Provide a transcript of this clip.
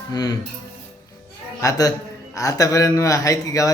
आतापर्यंत आहेत की गावात.